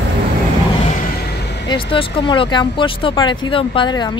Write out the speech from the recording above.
Esto es como lo que han puesto parecido en Padre Damián.